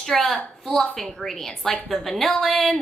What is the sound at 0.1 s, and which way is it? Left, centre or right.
A woman's voice, centre.